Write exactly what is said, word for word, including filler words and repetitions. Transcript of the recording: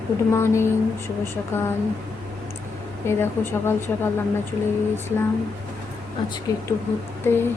Good morning, শুভ সকাল। এই দেখো, সকাল সকাল আমরা চলে গিয়েছিলাম আজকে একটু ঘুরতে।